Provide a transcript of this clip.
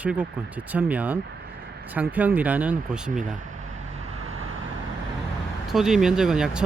칠곡군 지천면 창평리라는 곳입니다. 토지 면적은 약